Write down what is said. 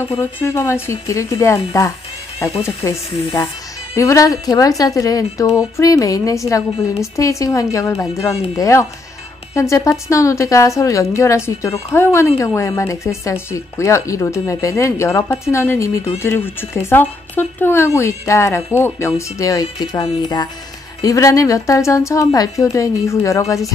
으로 출범할 수 있기를 기대한다 라고 적혀 있습니다. 리브라 개발자들은 또 pre-mainnet이라고 불리는 staging 환경을 만들었는데요. 현재 파트너 노드가 서로 연결할 수 있도록 허용하는 경우에만 액세스할 수 있고요. 이 로드맵에는 여러 파트너는 이미 노드를 구축해서 소통하고 있다라고 명시되어 있기도 합니다. 리브라는 몇 달 전 처음 발표된 이후 여러 가지